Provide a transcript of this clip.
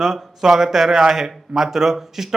स्वागतार्ह आहे. मात्र.